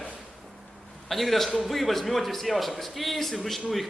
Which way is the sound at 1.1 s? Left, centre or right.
Centre.